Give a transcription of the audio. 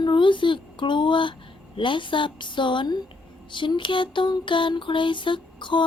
รู้สึกกลัวและสับสน ฉันแค่ต้องการใครสักคน